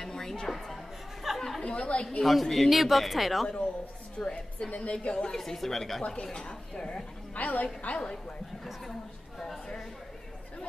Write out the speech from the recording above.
Maureen Johnson. More like How to be a good New book gay. title. Little strips, and then they go at it Seriously write a guide. Plucking after. I like where.